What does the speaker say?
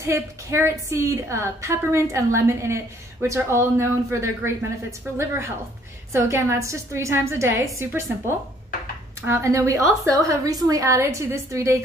Hip, carrot seed, peppermint, and lemon in it, which are all known for their great benefits for liver health. So again, that's just 3 times a day, super simple. And then we also have recently added to this 3-day